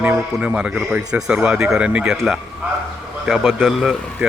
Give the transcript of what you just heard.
व पुणे महानगरपालिकेच्या सर्व अधिकाऱ्यांनी घेतला, त्याबद्दल त्या.